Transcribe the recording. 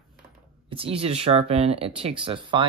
It's easy to sharpen. It takes a